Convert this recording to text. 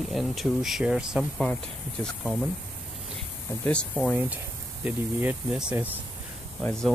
and 2 share some part which is common. At this point they deviate. This is a zone.